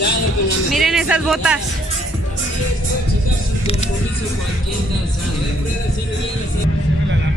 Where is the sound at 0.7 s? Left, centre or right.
Centre.